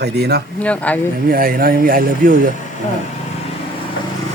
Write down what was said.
ค่อยดีเนาะ ยังไอ ยังมีไอเนาะยังมี I love you อยู่นะครับ